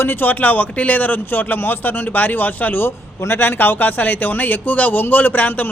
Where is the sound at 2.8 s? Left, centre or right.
Left.